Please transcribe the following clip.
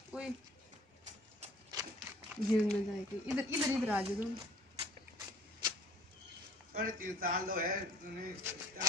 कोई गिर न जाए कहीं। इधर इधर इधर आ जाओ। 3.5 साल तो है।